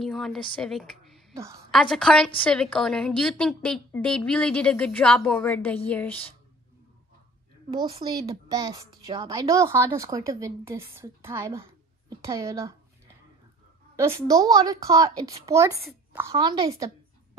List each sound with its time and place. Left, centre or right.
0.0 s speech: centre
1.3 s a woman's voice: centre
1.7 s a woman's voice: centre
7.7 s a woman's voice: centre
13.9 s a woman's voice: centre